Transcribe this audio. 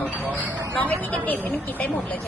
น้องไอ้ที่ดิบๆนี่มันกินได้หมดเลยใช่